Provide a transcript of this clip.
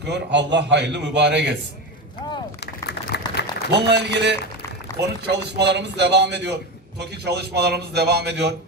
Allah hayırlı mübarek etsin. Bununla ilgili konut çalışmalarımız devam ediyor. TOKİ çalışmalarımız devam ediyor.